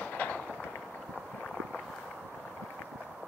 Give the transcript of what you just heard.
(no speech)